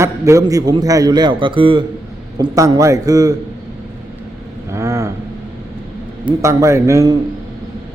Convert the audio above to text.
เดิมที่ผมแท้อยู่แล้วก็คือ ผมตั้งไว้คือ ผมตั้งไว้หนึ่ง